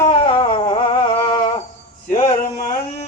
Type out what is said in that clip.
Sharman.